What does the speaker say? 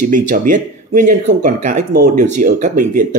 Chí Minh cho biết, nguyên nhân không còn ca ECMO điều trị ở các bệnh viện.